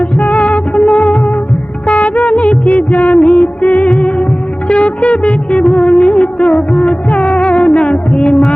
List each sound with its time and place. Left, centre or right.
0.2 s music: left
1.9 s music of bollywood: left
3.8 s music: centre
4.7 s music of bollywood: left